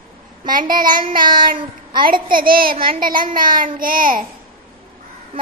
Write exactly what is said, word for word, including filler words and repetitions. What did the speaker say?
மண்டலம் நான்கு. அடுத்தது மண்டலம் நான்கு.